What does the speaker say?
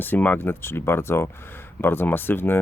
Magnet, czyli bardzo, bardzo masywny.